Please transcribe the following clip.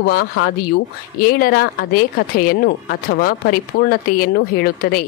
ಹಾದಿಯು 7ರ ಅದೇ ಕಥೆಯನ್ನು ಅಥವಾ ಪರಿಪೂರ್ಣತೆಯನ್ನು ಹೇಳುತ್ತದೆ.